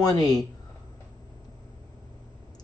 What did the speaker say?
20.